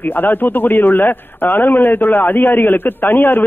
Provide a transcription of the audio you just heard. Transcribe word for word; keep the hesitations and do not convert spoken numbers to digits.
அதாவது தூத்துக்குடியில் உள்ள அனல் மின் நிலையத்தில் உள்ள அதிகாரிகளுக்கு தனியார்.